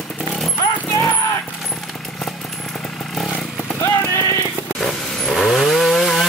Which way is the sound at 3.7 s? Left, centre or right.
Left.